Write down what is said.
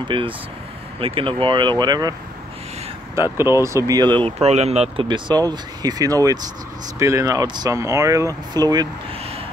Is leaking of oil or whatever. That could also be a little problem that could be solved. If you know it's spilling out some oil fluid.